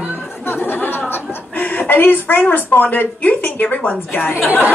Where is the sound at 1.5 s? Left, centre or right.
Left.